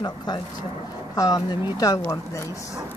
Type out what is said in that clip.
Not going to harm them. You don't want these.